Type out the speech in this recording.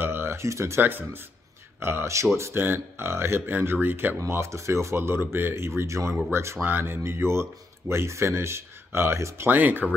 Houston Texans. Short stint, hip injury kept him off the field for a little bit. He rejoined with Rex Ryan in New York, where he finished his playing career.